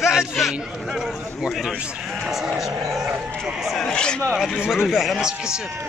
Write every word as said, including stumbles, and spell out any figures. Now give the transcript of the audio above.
ألفين وواحد وعشرين.